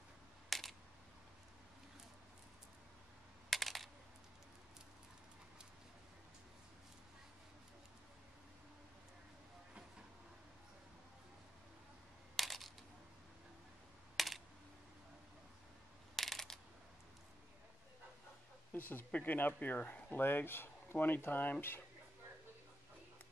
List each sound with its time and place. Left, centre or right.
0.5 s camera: centre
3.4 s computer keyboard: centre
12.4 s a sound: centre
14.1 s computer keyboard: centre
16.2 s a sound: centre
18.7 s speech: left